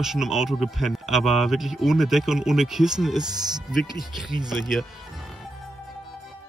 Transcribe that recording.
Schon im Auto gepennt, aber wirklich ohne Decke und ohne Kissen ist wirklich Krise hier.